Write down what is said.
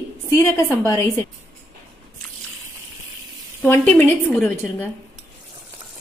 சீரக சம்பா rice 20 minutes ஊற வச்சிருங்க.